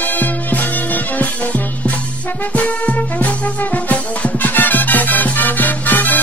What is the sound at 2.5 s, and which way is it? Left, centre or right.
Music, left.